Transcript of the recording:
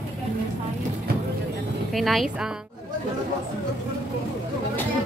Okay, nice ang.